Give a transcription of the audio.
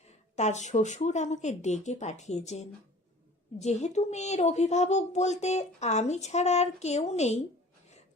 তার শ্বশুর আমাকে ডেকে পাঠিয়েছেন। যেহেতু মেয়ের অভিভাবক বলতে আমি ছাড়া আর কেউ নেই,